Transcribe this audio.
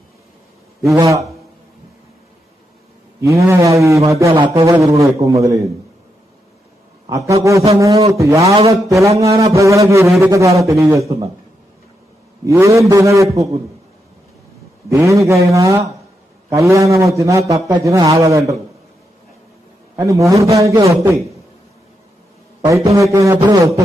ఇక ఈయన కాదు, ఈ మధ్య వాళ్ళ అక్క కూడా తిరుగుడు ఎక్కువ మొదలైంది. అక్క కోసము యావత్ తెలంగాణ ప్రజలకు ఈ వేదిక ద్వారా తెలియజేస్తున్నా, ఏం బెంగ పెట్టుకోకూడదు. దేనికైనా కళ్యాణం వచ్చినా కక్క వచ్చినా ఆగదంటారు, కానీ ముహూర్తానికే వస్తాయి, పైత్యం ఎక్కినప్పుడు వస్తాయి.